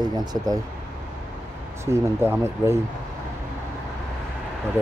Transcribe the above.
Again today, teeming down it rain. But